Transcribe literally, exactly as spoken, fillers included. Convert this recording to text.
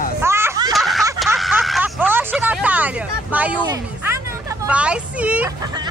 Oxe, Natália! Mayumi. Ah, não, tá bom. Vai sim.